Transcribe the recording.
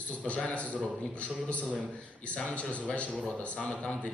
Ісус бажає нас оздоровити. Він прийшов в Єрусалим, і саме через овечі ворота, саме там, де